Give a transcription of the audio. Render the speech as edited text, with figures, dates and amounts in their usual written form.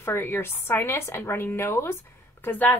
For your sinus and runny nose, because that